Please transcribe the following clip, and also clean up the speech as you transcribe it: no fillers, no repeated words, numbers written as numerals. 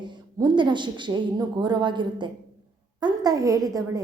ಮುಂದಿನ ಶಿಕ್ಷೆ ಇನ್ನೂ ಘೋರವಾಗಿರುತ್ತೆ ಅಂತ ಹೇಳಿದವಳೇ.